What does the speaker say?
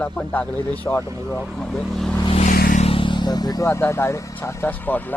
पण टाकलेली शॉर्ट मध्ये. तर भेटू आता डायरेक्ट चाचा स्पॉटला.